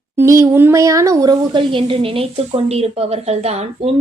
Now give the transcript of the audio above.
நீ உண்மையான உறவுகள் என்று நினைத்து கொண்டிருப்பவர்கள்தான் உன்